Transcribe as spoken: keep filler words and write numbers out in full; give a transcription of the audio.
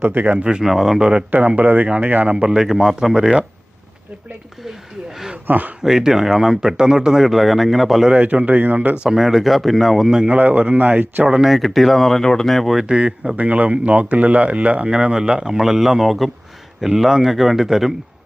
മൊത്തത്തിൽ കൺഫ്യൂഷനാവും. അതുകൊണ്ട് ഒരൊറ്റ നമ്പർ അത് കാണിക്കുക, ആ നമ്പറിലേക്ക് മാത്രം വരിക. റിപ്ലൈക്ക് വെയിറ്റ് ചെയ്യുക. ആ, വെയിറ്റ് ചെയ്യണം. കാരണം പെട്ടെന്ന് പെട്ടെന്ന് കിട്ടില്ല. കാരണം ഇങ്ങനെ പലരും അയച്ചുകൊണ്ടിരിക്കുന്നുണ്ട്, സമയമെടുക്കുക. പിന്നെ ഒന്ന് നിങ്ങളെ ഒരെണ്ണം അയച്ച ഉടനെ കിട്ടിയില്ല എന്ന് പറഞ്ഞിട്ട് ഉടനെ പോയിട്ട് നിങ്ങൾ നോക്കില്ലല്ല, ഇല്ല, അങ്ങനെയൊന്നുമില്ല. നമ്മളെല്ലാം നോക്കും, എല്ലാം നിങ്ങൾക്ക് വേണ്ടി തരും.